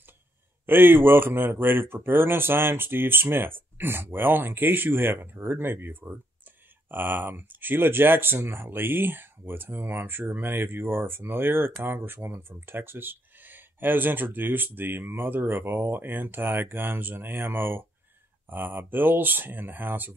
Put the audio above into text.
Hey, welcome to Integrative Preparedness. I'm Steve Smith. Well, in case you haven't heard, maybe you've heard, Sheila Jackson Lee, with whom I'm sure many of you are familiar, a congresswoman from Texas, has introduced the mother of all anti-guns and ammo bills in the House of